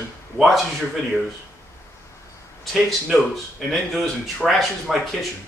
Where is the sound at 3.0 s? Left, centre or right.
Centre.